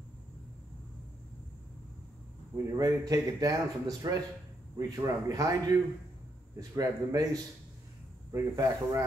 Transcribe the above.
When you're ready to take it down from the stretch, reach around behind you, just grab the mace, bring it back around.